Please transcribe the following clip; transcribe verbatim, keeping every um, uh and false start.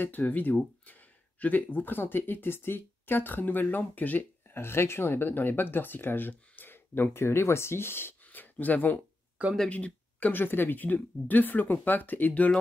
Cette vidéo, je vais vous présenter et tester quatre nouvelles lampes que j'ai récupérées dans les, dans les bacs de recyclage. Donc euh, les voici. Nous avons, comme d'habitude, comme je fais d'habitude, deux flots compacts et deux lampes.